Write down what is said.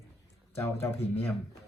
เจ้าพรีเมียม